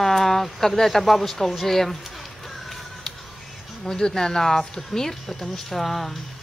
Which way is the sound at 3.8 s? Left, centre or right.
Left.